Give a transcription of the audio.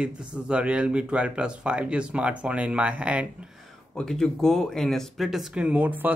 This is the Realme 12 Plus 5G smartphone in my hand. Okay, to go in a split screen mode, first.